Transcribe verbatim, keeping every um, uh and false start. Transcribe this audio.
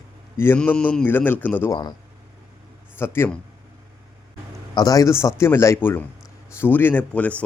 എന്നെന്നും നിലനിൽക്കുന്നതുമാണ്. സത്യം, അതായത് സത്യമെല്ലായ്പ്പോഴും സൂര്യനെ പോലെ.